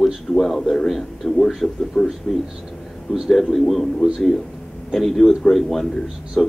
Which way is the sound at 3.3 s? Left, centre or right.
Centre.